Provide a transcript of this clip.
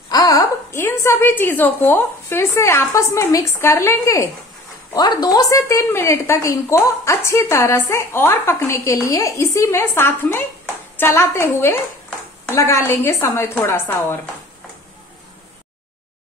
अब इन सभी चीजों को फिर से आपस में मिक्स कर लेंगे और 2 से 3 मिनट तक इनको अच्छी तरह से और पकने के लिए इसी में साथ में चलाते हुए लगा लेंगे समय थोड़ा सा और।